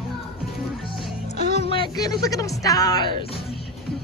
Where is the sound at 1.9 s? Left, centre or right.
Centre.